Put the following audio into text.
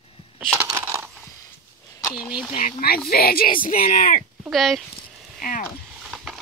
Give me back my fidget spinner! Okay. Ow.